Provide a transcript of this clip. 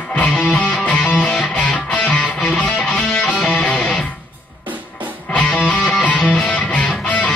(no speech)